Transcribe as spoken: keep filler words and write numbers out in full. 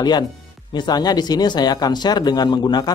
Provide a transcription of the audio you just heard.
Kalian. Misalnya di sini saya akan share dengan menggunakan